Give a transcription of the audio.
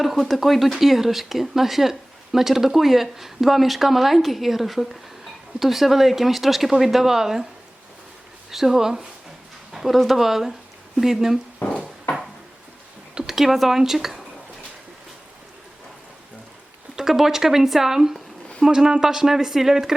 Зверху тако йдуть іграшки. На чердаку є два мішка маленьких іграшок. І тут все велике. Ми ще трошки повіддавали. Всього пороздавали бідним. Тут такий вазончик. Така бочка винця. Може, на Наташине весілля відкрити.